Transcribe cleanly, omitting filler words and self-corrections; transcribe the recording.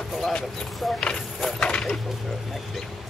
A lot of the sulfur stuff out of diesel so it makes it.